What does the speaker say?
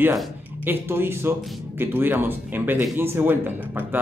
Esto hizo que tuviéramos, en vez de 15 vueltas las pactadas